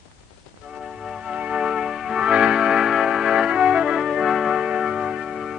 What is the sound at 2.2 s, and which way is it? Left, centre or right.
Music, right.